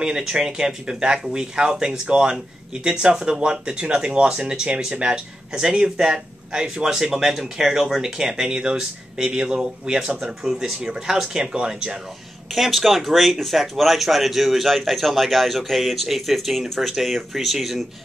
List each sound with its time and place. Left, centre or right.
0.0 s speech: centre
12.5 s speech: centre